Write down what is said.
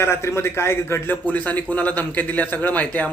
रात्रीमध्ये काय घडलं, पोलिसांनी कोणाला धमक्या दिल्या, सगळं माहिती आहे.